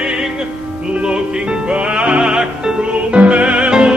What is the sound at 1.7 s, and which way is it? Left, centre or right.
Music, right.